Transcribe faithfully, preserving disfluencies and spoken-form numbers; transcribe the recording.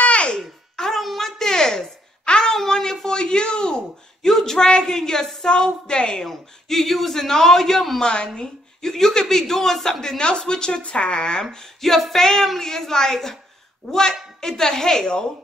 I don't want this. I don't want it for you. You dragging yourself down. You using all your money. You, you could be doing something else with your time. Your family is like, what the hell?